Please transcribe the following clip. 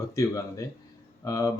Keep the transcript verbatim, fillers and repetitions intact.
भक्तियुगामध्ये. अ,